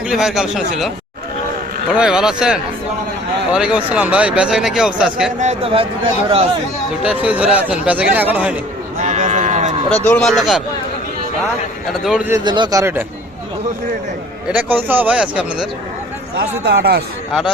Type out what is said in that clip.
এগুলি ভাইয়ের কালেকশন ছিল। বড় ভাই, ভালো আছেন? ওয়ালাইকুম আসসালাম। ভাই, বেচা কিনা কি অবস্থা আজকে? তো ভাই, দুটা ধরা আছে। দুটা শুধু ধরে আছেন, বেচা কিনা এখনো হয়নি? না, বেচা কিনা হয়নি। ওটা দৌড় মারলো কার? একটা দৌড় দিয়ে দিল কার? এটা কত চাওয়া ভাই আজকে আপনাদের? আছে তো 28। 28।